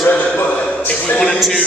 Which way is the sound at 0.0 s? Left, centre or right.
Left.